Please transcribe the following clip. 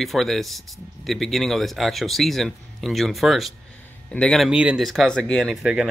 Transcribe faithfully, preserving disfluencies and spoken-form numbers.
Before this, the beginning of this actual season in June first. And they're gonna meet and discuss again if they're gonna.